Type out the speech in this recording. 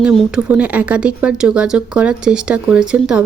মুঠোফোনে একাধিকবার যোগাযোগ করার চেষ্টা করেছেন, তবে।